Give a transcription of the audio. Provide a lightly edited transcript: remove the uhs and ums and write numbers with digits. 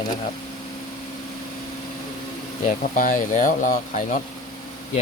นะครับ แหย่เข้าไปแล้วเราไขน็อต